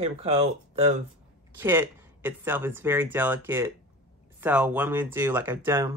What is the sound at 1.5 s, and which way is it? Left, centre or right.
Speech, centre.